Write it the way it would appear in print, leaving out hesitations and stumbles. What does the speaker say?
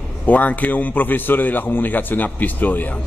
O anche un professore della comunicazione a Pistoia.